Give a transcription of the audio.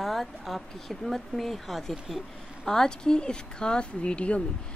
आपकी खिदमत में हाजिर हैं। आज की इस ख़ास वीडियो में।